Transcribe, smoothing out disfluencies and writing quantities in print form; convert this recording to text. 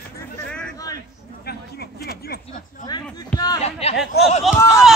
Ja.